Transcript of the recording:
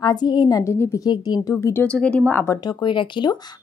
আজি এই নন্দিনীৰ বিশেষ দিনটো ভিডিঅ'ৰ যোগেদি মই আবদ্ধ কৰি ৰাখিলোঁ।